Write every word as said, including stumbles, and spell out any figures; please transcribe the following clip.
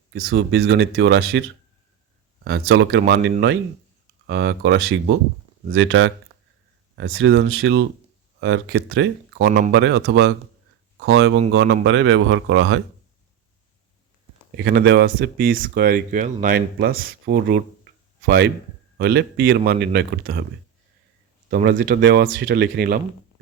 কিছু বীজগণিতীয় রাশির আহ, চলকের মান নির্ণয় আহ, করা শিখব, যেটা আহ, সৃজনশীল এর ক্ষেত্রে ক নম্বরে অথবা খ এবং গ নম্বরে ব্যবহার করা হয়। এখানে দেওয়া আছে P square equal nine plus four root five হলে পি এর মান নির্ণয় করতে হবে। তো আমরা যেটা দেওয়া আছে সেটা লিখে নিলাম।